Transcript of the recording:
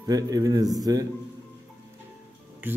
Ve evinizde güzel.